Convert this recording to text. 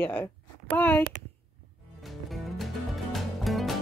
Bye!